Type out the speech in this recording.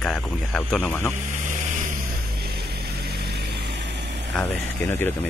Cada comunidad autónoma, ¿no? A ver, que no quiero que me